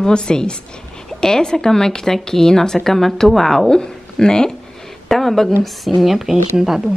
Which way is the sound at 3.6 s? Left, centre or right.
Left.